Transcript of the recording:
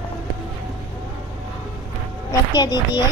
ରକିଆ ଦିଦି।